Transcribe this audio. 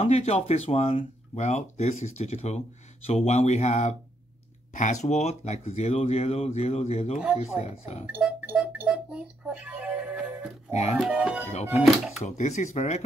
Advantage of this one, well, this is digital. So when we have password like 0000, this is and it opens it. So this is very